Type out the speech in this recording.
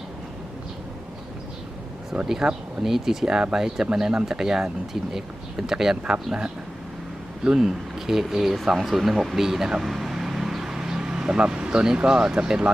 สวัสดีครับ วันนี้ GTR Bike จะมาแนะนำจักรยาน TinX เป็นจักรยานพับนะฮะ รุ่น KA 2016D นะครับ สำหรับตัวนี้ก็จะเป็น